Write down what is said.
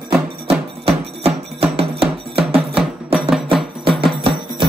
(no speech)